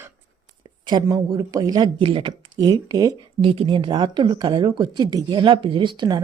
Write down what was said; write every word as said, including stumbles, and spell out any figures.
చర్మం ఊడిపోయేలా గిల్లటం. ఏంటే నీకు నేను రాత్రులు కలలోకి వచ్చి దెయ్యంలా బెదిరిస్తున్నాను?